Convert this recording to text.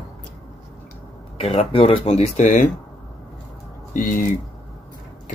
Qué rápido respondiste, ¿eh? ¿Y qué